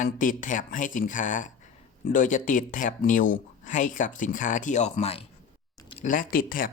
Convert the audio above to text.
การติดแท็บให้สินค้า โดยจะติดแท็บ New ให้กับสินค้าที่ออกใหม่ และติดแท็บ